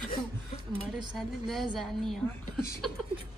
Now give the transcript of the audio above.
Umarım sen de lasagna.